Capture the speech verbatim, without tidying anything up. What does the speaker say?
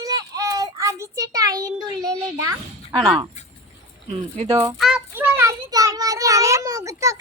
അടിച്ചിട്ട് അതിന്റെ ഉള്ളിലിടാം. ആണോ? ഉം, ഇതോ? മുഖത്തൊക്കെ.